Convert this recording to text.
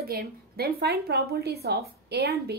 Game, then find probabilities of A and B.